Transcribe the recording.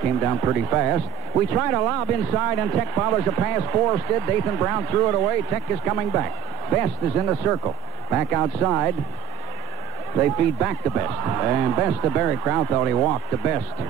Came down pretty fast. We tried a lob inside, and Tech bothers a pass. Forrest did. Dathan Brown threw it away. Tech is coming back. Best is in the circle. Back outside. They feed back to Best. And Best to Barry. Crowd thought he walked to Best.